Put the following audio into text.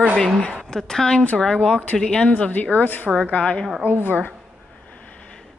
The times where I walk to the ends of the earth for a guy are over.